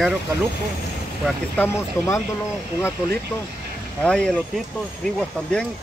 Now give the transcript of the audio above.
Caluco, pues aquí estamos tomándolo un atolito, hay elotitos, riguas también.